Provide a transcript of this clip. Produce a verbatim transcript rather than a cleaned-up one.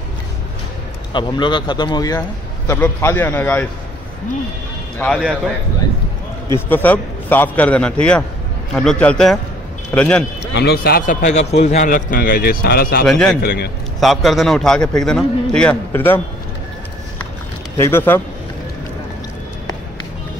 अब हम लोग का ख़त्म हो गया है, सब लोग खा लिया ना गाइस? खा लिया तो इसको सब साफ कर देना, ठीक है। हम लोग चलते हैं। रंजन, हम लोग साफ सफाई का फुल ध्यान रखते हैं गाइस, ये सारा साफ रंजन करेंगे। साफ कर देना, उठा के फेंक देना, ठीक है। प्रीतम फेंक दो सब।